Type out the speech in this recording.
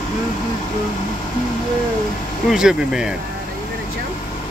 Who's gonna be mad? Are you gonna jump?